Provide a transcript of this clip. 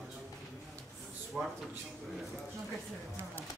Suar todos. Não quero saber, não.